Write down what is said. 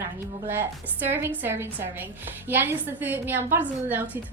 W ogóle serving, serving, serving. Ja niestety miałam bardzo nudny outfit.